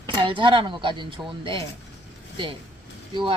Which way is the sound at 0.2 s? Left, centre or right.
Right.